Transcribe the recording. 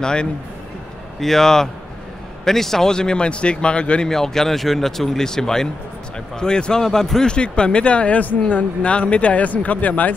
Nein, wenn ich zu Hause mir mein Steak mache, gönne ich mir auch gerne schön dazu ein Gläschen Wein. So, jetzt waren wir beim Frühstück, beim Mittagessen und nach dem Mittagessen kommt ja meistens